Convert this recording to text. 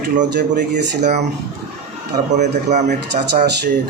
একটু লজ্জায় পড়ে গিয়েছিলাম। তারপরে দেখলাম এক চাচা আসে।